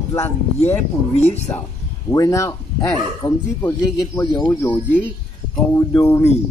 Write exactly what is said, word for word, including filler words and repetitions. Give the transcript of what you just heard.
Place bien pour vivre ça. Ou hein, comme si côté, moi aujourd'hui, quand vous dormez.